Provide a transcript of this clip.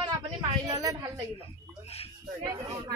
আপুনি মাৰি ল'লে ভাল লাগিব।